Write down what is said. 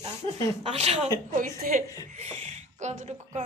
আটা হইতে কতটুকু।